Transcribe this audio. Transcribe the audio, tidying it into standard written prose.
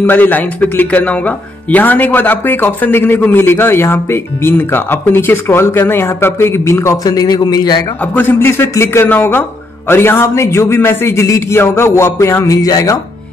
वाले लाइंस पे क्लिक करना होगा। यहाँ आने के बाद आपको एक ऑप्शन देखने को मिलेगा यहाँ पे बिन का। आपको नीचे स्क्रॉल करना है, यहाँ पे आपको एक बिन का ऑप्शन देखने को मिल जाएगा। आपको सिंपली इस पे क्लिक करना होगा और यहाँ आपने जो भी मैसेज डिलीट किया होगा वो आपको यहाँ मिल जाएगा।